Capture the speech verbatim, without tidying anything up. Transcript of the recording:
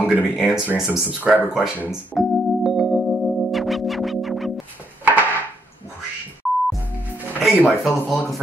I'm gonna be answering some subscriber questions. Oh, shit. Hey, my fellow follicle